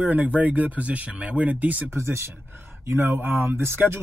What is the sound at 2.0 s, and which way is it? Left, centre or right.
Speech, right.